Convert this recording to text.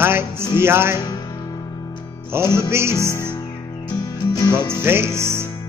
Hides the eye of the beast. God's face.